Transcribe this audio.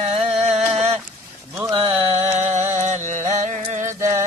Bu ellerde.